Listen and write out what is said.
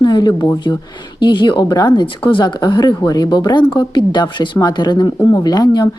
Любов'ю. Її обранець, козак Григорій Бобренко, піддавшись материним умовлянням,